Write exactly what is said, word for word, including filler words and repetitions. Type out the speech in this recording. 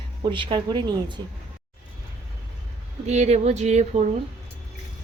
পরিষ্কার করে নিয়েছি। দিয়ে দেবো জিরে ফোড়ন।